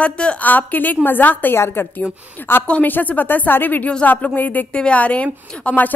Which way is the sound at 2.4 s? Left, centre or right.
Left.